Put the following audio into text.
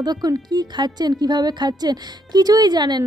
ততক্ষণ কী খাচ্ছেন, কীভাবে খাচ্ছেন কিছুই জানেন।